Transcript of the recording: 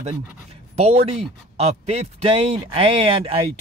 40, a 15, and a